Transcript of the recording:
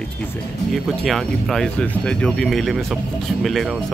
चीज़ें हैं। ये कुछ यहाँ की प्राइस लिस्ट है, जो भी मेले में सब कुछ मिलेगा वो सब।